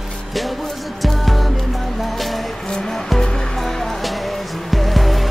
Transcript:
There was a time in my life when I opened my eyes and there.